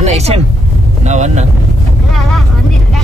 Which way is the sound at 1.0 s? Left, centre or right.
Right.